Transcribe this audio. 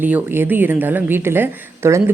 எது இருந்தாலும் வீட்டில் தொலைந்து.